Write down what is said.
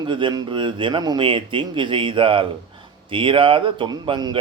என்று தினமுமே தீங்கு செய்தால் தீராத துன்பங்கள்.